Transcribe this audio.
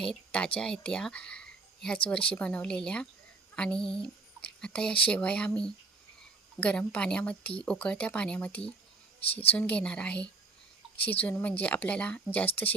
आहेत, ताज्या आहेत या, ह्याच वर्षी बनवलेल्या. आणि आता या शेवया मी गरम पाण्यामध्ये, उकळत्या पाण्यामध्ये शिजून घेणार आहे. शिजून म्हणजे आपल्याला जास्त.